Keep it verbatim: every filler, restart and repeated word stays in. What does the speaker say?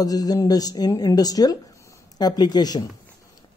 In industrial application.